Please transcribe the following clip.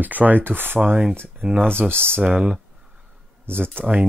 Try to find another cell that I